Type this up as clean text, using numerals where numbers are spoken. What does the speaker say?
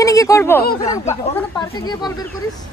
কি করবো? ওখানে পার্কে গিয়ে বল বের করিস।